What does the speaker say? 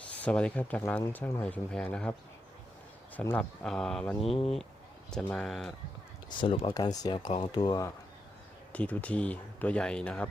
สวัสดีครับจากร้านช่างหน่อยชุมแพนะครับ สำหรับวันนี้จะมา สรุปอาการเสียของตัว T2T ตัวใหญ่นะครับ